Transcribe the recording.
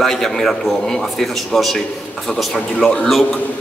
Πλάγια μοίρα του ώμου, αυτή θα σου δώσει αυτό το στρογγυλό look.